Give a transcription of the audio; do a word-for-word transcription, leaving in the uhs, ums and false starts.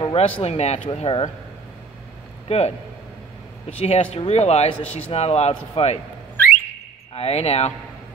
A wrestling match with her. Good. But she has to realize that she's not allowed to fight. Aye now.